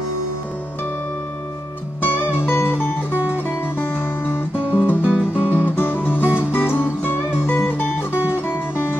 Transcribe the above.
(no speech)